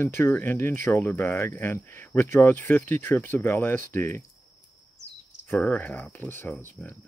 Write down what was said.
Into her Indian shoulder bag and withdraws 50 trips of LSD for her hapless husband.